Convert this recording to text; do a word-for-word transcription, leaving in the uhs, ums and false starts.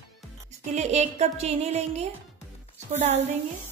इसके लिए एक कप चीनी लेंगे, इसको डाल देंगे।